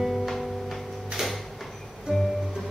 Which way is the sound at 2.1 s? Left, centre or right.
Centre.